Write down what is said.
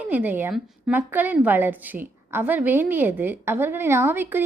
இதயம் மக்களின் வளர்ச்சி. அவர் வேண்டியது அவர்களின் ஆவிக்குரிய.